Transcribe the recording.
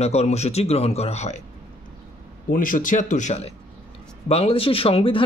কর্মসূচি গ্রহণ করা হয়। 1976 সালে বাংলাদেশের সংবিধান।